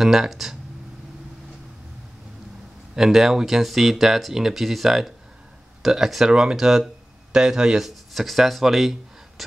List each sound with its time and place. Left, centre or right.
0.0 s speech: centre
3.0 s speech: centre
9.4 s a sound: centre